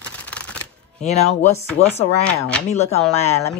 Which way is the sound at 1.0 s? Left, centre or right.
Left.